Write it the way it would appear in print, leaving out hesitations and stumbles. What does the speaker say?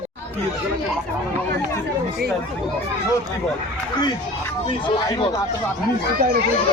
সত্যি বল, please please, সত্যি বল।